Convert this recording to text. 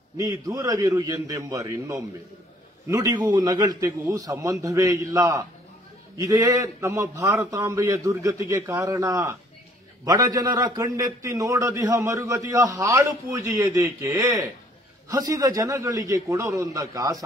ನೀ ದೂರವಿರು ಎಂದೆಂಬರಿನ್ನೊಮ್ಮೆ. ನುಡಿಗೂ ನಗಳ್ತೆಗೂ ಸಂಬಂಧವೇ ಇಲ್ಲ. ಇದೇ ನಮ್ಮ ಭಾರತಾಂಬೆಯ ದುರ್ಗತಿಗೆ ಕಾರಣ. ಬಡಜನರ ಕಣ್ಣೆತ್ತಿ ನೋಡದಿಹ ಮರುಗತಿಯ ಹಾಳು ಪೂಜೆಯದೇಕೆ? ಹಸಿದ ಜನಗಳಿಗೆ ಕೊಡರೊಂದ ಕಾಸ.